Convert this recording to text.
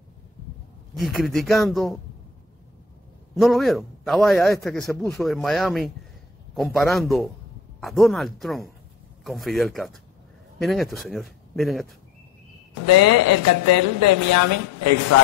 Y criticando. ¿No lo vieron? La valla esta que se puso en Miami comparando a Donald Trump con Fidel Castro. Miren esto, señores. Miren esto. De el cartel de Miami. Exacto.